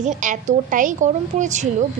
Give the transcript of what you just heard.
এতটাই গরম পড়েছিল।